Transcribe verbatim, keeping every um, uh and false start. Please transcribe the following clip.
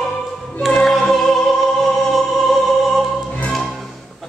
Bravo!